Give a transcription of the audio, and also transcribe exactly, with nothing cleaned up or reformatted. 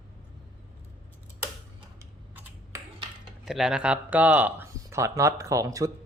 เสร็จแล้วนะครับก็ถอดน็อตของชุด